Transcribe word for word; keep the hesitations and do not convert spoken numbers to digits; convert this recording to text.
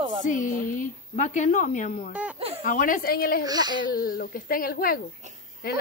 Sí, va que no, mi amor. Ahora es en el, el, lo que está en el juego. En